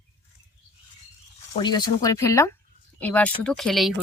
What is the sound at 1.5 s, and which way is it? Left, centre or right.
A woman's voice, centre.